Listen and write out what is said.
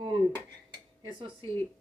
Eso sí.